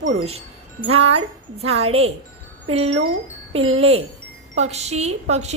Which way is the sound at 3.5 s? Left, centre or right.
Right.